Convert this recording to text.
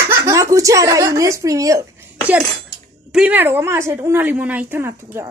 Una cuchara y un exprimidor, ¿cierto? Primero vamos a hacer una limonadita natural.